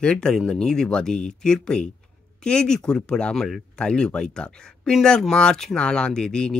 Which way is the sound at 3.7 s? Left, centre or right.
Centre.